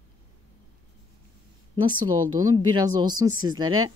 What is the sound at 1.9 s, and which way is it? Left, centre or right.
A woman's voice, centre.